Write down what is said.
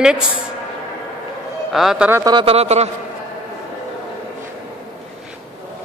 Minutes. Ah, tara, tara, tara, tara.